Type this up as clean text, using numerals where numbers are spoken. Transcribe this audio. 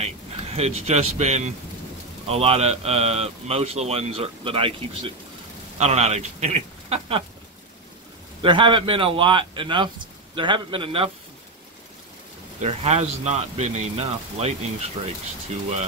It's just been a lot of, most of the ones that I keep, I don't know how to explain it. There haven't been a lot enough, there haven't been enough, there has not been enough lightning strikes to